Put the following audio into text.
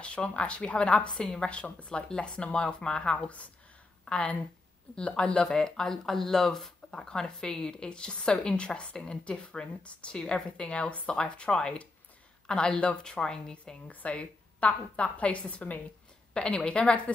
Restaurant. Actually, we have an Abyssinian restaurant that's like less than a mile from our house, and I love it. I love that kind of food. It's just so interesting and different to everything else that I've tried, and I love trying new things. So that place is for me. But anyway, going back to the